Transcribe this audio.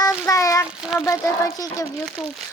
Я знаю, як зробити, то тільки в YouTube.